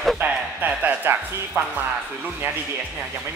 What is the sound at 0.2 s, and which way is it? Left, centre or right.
Music, right.